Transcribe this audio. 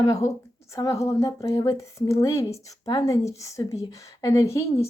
Саме головне проявити сміливість, впевненість в собі, енергійність.